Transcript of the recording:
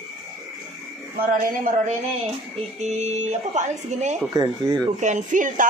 Moro rene, moro rene. Iki apa, Pak, ini segini? Bougainville. Bougainville.